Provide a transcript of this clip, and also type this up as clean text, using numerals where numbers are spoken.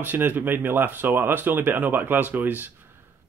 Nesbitt made me laugh, so that's the only bit I know about Glasgow is.